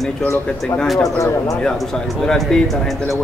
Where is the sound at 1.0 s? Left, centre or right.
Left.